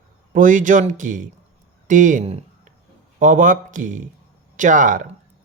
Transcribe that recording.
প্রয়োজন কি? 3. অভাব কি? 4.